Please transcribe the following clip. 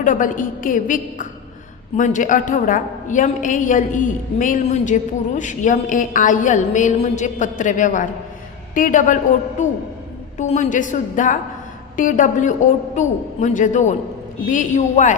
WEEK week म्हणजे आठवडा. MALE male म्हणजे पुरुष. MAIL mail म्हणजे पत्रव्यवहार. TOO too, too म्हणजे सुद्धा. TWO two म्हणजे दोन. BUY.